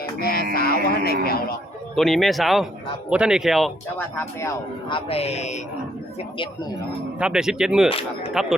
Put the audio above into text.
แม่สาวว่าในแขวหรอก ตัวนี้แม่สาวบ่ท่านได้แขว แต่ว่าทับแล้วทับได้17มื้อแล้ว ทับได้17มื้อทับตัว